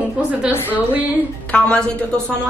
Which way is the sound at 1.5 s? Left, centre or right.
Centre.